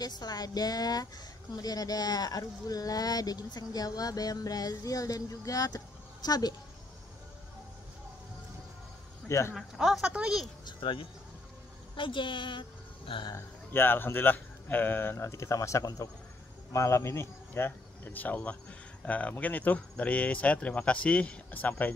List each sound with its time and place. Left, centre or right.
0.0 s speech: left
9.3 s speech: left
9.8 s speech: centre
10.6 s speech: left
13.7 s speech: left